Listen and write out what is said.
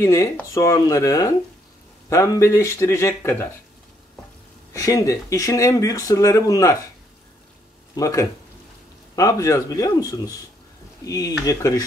Yine soğanların pembeleştirecek kadar. Şimdi işin en büyük sırları bunlar. Bakın. Ne yapacağız biliyor musunuz? İyice karıştıracağız.